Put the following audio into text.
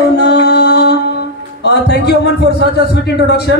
ना। Thank you Aman for such a sweet introduction.